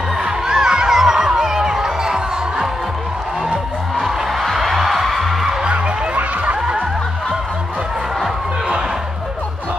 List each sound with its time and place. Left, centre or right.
0.5 s music: right
4.0 s music: centre
6.1 s a sound: right